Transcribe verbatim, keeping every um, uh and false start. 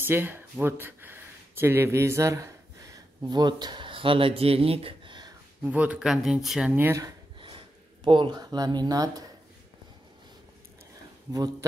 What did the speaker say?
Вот телевизор, вот холодильник, вот кондиционер, пол ламинат. Вот.